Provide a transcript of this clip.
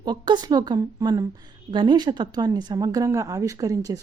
ఒక్క శ్లోకం మనం గణేష తత్వాన్ని సమగ్రంగా ఆవిష్కరించే.